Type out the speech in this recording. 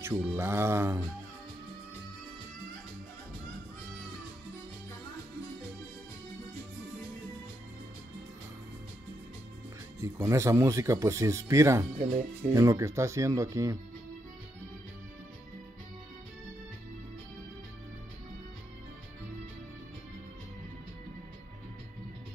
Chulada. Y con esa música pues se inspira en lo que está haciendo aquí.